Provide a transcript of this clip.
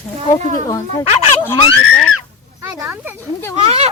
그게, 살, 안 만질 거야? 아니, 나한테. 근데 우리.